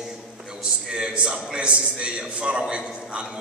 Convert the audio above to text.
Some places they are far away with animals.